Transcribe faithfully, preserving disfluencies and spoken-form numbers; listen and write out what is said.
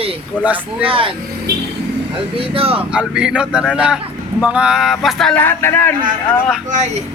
Kulas Sabungan. Albino. Albino, tanan na. Mga basta lahat tanan. Ah. Clay.